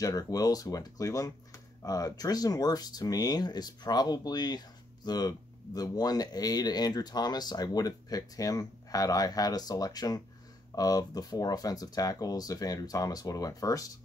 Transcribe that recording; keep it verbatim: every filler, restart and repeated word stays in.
Jedrick Wills, who went to Cleveland. Uh, Tristan Wirfs, to me, is probably the, the one A to Andrew Thomas. I would have picked him had I had a selection of the four offensive tackles if Andrew Thomas would have went first.